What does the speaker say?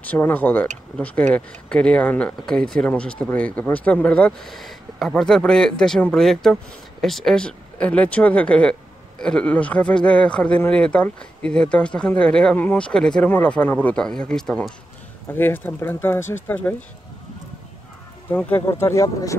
Se van a joder los que querían que hiciéramos este proyecto. Pero esto en verdad, aparte de ser un proyecto, es el hecho de que los jefes de jardinería y tal, y de toda esta gente queríamos que le hiciéramos la faena bruta. Y aquí estamos. Aquí ya están plantadas estas, ¿veis? Tengo que cortar ya porque si